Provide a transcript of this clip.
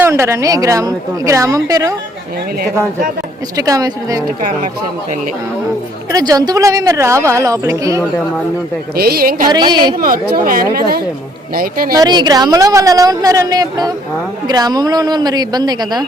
ఉంటారండి ఈ గ్రామం పేరు ఇష్టకామేశ్వర దేవి. కామాక్షమ్మ తల్లి. ఇక్కడ జంతువులు అవి మరి రావా లోపలికి? మరి ఈ గ్రామంలో వాళ్ళు ఎలా ఉంటున్నారండి ఇప్పుడు? గ్రామంలో ఉన్న వాళ్ళు మరి ఇబ్బందే కదా.